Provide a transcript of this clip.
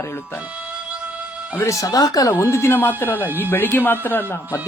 ಹೇಳುತ್ತಾನೆ. ಅಂದರೆ ಸದಾಕಾಲ, ಒಂದು ದಿನ ಮಾತ್ರ ಅಲ್ಲ, ಈ ಬೆಳಿಗ್ಗೆ ಮಾತ್ರ ಅಲ್ಲ, ಮಧ್ಯಾಹ್ನ.